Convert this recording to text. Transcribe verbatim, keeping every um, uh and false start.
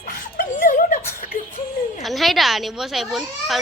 มันเหลืออยู่แบบเกือบครึ่งหนึงอะ คันให้ด่านี่บ่ใส่ผลคัน